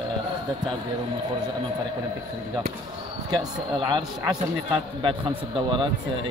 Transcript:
خدا التعب ديالو من الخروج امام فريق اولمبيك خريبكة في كاس العرش، 10 نقاط بعد 5 دورات.